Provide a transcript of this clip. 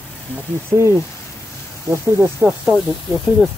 And if you see, you'll see this stuff start to, you'll see this.